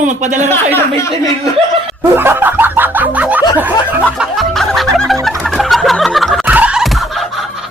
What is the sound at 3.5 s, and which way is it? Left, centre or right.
Music, centre.